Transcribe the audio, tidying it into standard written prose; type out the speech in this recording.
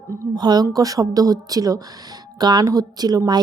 ভয়ঙ্কর শব্দ হচ্ছিল, গান হচ্ছিল।